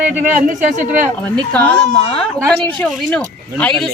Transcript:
అన్ని చేసేటివే. అవన్నీ కాదమ్మా, ఒక్క నిమిషం విను. 5.